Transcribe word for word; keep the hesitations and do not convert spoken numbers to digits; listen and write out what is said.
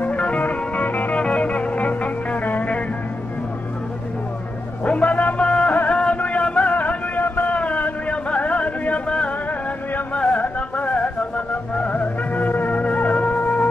ومن أمان يا مان يا مان يا مان يا مان يا مان أمان أمان أمان.